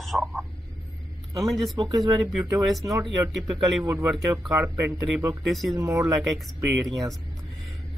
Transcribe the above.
I mean, this book is very beautiful. It's not your typically woodworking or carpentry book. This is more like experience.